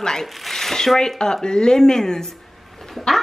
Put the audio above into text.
Like straight up lemons. I